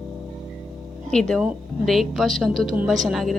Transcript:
ಇದು ಬ್ರೇಕ್ಫಾಸ್ಟ್ಗಂತೂ ತುಂಬ ಚೆನ್ನಾಗಿರುತ್ತೆ.